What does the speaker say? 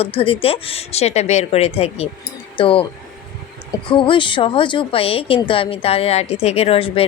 পদ্ধতিতে সেটা বের করে থাকি। তো খুবই সহজ উপায়ে কিন্তু আমি তালের আটি থেকে রস বের।